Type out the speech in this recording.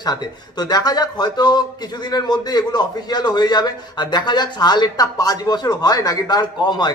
সাথে। তো দেখা যাক, হয়তো কিছুদিনের মধ্যে এগুলো অফিসিয়ালও হয়ে যাবে। আর দেখা যাক সাহালেরটা 5 বছর হয় নাকি তার কম হয়।